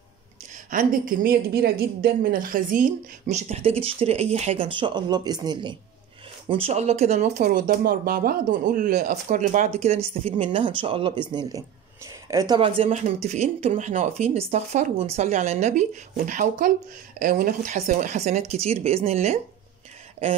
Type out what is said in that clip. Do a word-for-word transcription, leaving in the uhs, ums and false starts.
عندك كمية كبيرة جدا من الخزين، مش هتحتاجي تشتري اي حاجة ان شاء الله بإذن الله. وان شاء الله كده نوفر وندمر مع بعض ونقول أفكار لبعض كده نستفيد منها ان شاء الله بإذن الله. طبعا زي ما إحنا متفقين، طول ما إحنا واقفين نستغفر ونصلي على النبي ونحوقل وناخد حسنات كتير بإذن الله.